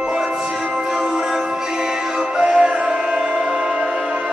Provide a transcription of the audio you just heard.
What you do to feel better?